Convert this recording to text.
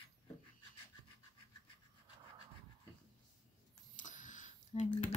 I mean,